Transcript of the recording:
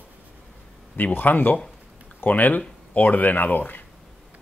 Dibujando con el ordenador.